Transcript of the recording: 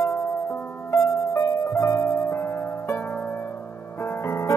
(no speech)